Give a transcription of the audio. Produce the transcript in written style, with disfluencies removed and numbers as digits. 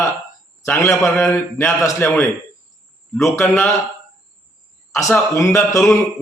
चांगल्या प्रकारे ज्ञात असल्यामुळे लोकांना असा उमदा तरुण.